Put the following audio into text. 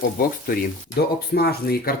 Обох сторін. До обсмаженої картоплі.